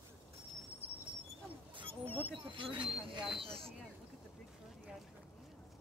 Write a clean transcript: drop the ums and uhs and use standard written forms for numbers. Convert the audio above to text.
Oh, look at the birdie, honey, on her hand. Look at the big birdie on her hand.